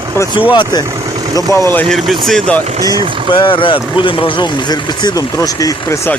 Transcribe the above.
Працювати, додала гербіцида і вперед. Будемо разом з гербіцидом трошки їх присаджувати.